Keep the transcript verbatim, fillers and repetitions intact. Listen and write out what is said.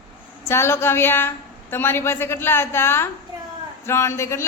ચાલો કાવ્યા, તમારી પાસે કેટલા હતા? ત્રણ. તે કેટલા?